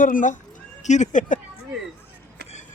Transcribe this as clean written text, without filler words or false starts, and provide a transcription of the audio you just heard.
করেন না কি রে?